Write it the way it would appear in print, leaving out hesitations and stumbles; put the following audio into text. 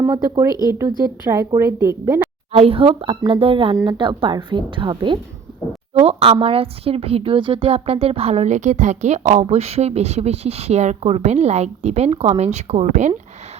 মতো করে A to Z try করে দেখবেন। I hope আপনাদের রান্নাটাও পারফেক্ট হবে। তো আমার আজকের ভিডিও যদি আপনাদের ভালো লেগে থাকে, অবশ্যই বেশি বেশি শেয়ার করবেন, লাইক দিবেন, কমেন্টস করবেন।